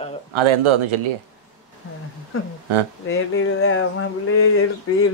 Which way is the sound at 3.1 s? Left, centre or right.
Left.